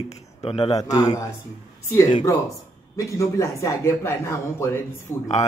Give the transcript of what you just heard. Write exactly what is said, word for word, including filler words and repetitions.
Don Dada, take. See, eh, bros. Make it no be like say I get pride now. I won't collect this food.